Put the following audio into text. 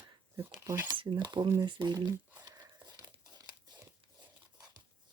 Окупації на повне звільнення.